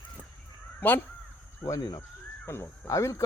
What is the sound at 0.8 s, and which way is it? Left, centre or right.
Speech, left.